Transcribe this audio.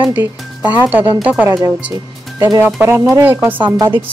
ତାହା ତଦନ୍ତ କରାଯାଉଛି। ତେବେ ଅପରାହ୍ନରେ ଏକ ସାମ୍ବାଦିକ।